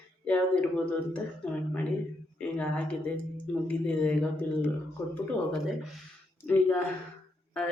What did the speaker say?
ಯಾವ್ದು ಇರ್ಬೋದು ಅಂತ ಕಮೆಂಟ್ ಮಾಡಿ. ಈಗ ಆಗಿದೆ, ಮುಗಿದಿದೆ. ಈಗ ಬಿಲ್ ಕೊಟ್ಬಿಟ್ಟು ಹೋಗೋದೆ ಈಗ.